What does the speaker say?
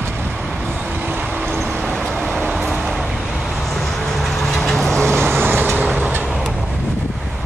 (no speech)